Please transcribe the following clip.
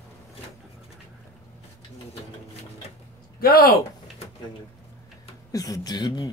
Go!